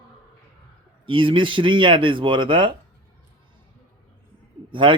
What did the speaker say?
İzmir Şirinyer'deyiz bu arada. Her